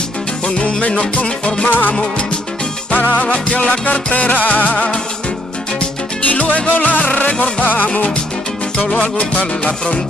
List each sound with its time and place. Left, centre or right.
0.6 s music: left
1.7 s music: left
3.2 s music: left
4.6 s music: left
6.2 s music: left
7.6 s music: left
8.9 s music: left